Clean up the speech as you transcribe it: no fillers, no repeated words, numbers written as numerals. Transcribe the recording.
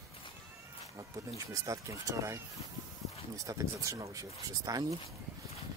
Odpłynęliśmy statkiem wczoraj. Statek zatrzymał się w przystani.